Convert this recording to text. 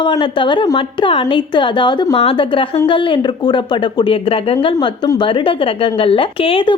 பகவானை தவிர மற்ற அனைத்து, அதாவது மாத கிரகங்கள் என்று கூறப்படக்கூடிய கிரகங்கள் மற்றும் வருட கிரகங்கள்ல கேது